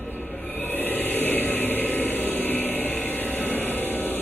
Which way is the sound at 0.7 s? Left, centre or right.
Left.